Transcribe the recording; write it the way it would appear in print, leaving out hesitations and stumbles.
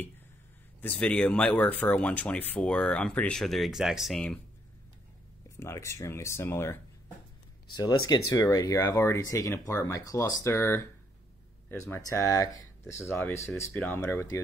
This video might work for a 124. I'm pretty sure they're the exact same, if not extremely similar. So let's get to it right here. I've already taken apart my cluster. There's my tach. This is obviously the speedometer with the